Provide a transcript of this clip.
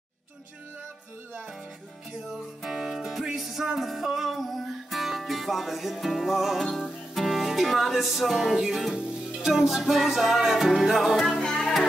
Don't you love the life you killed? The priest is on the phone. Your father hit the wall. He might disown you. Don't suppose I'll ever know.